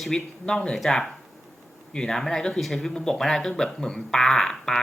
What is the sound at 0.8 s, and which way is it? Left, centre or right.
Speech, centre.